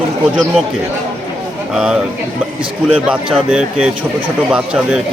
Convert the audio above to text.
প্রজন্মকে, স্কুলের বাচ্চাদেরকে, ছোট ছোট বাচ্চাদেরকে।